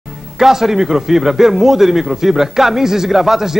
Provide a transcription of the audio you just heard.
Calça de microfibra, bermuda de microfibra, camisas e gravatas de